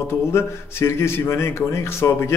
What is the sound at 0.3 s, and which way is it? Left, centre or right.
Speech, left.